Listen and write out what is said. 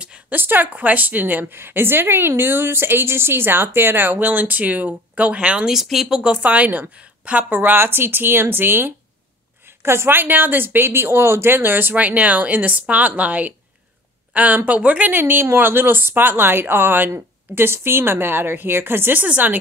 Let's start questioning them. Is there any news agencies out there that are willing to go hound these people? Go find them. Paparazzi, TMZ. Because right now, this baby oil diddler is right now in the spotlight. But we're going to need more little spotlight on this FEMA matter here, because this is